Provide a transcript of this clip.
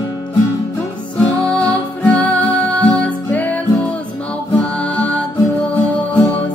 Não sofras pelos malvados.